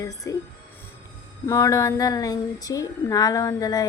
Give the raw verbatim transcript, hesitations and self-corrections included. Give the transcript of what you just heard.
మూడు వందల నుంచి నాలుగు వందల.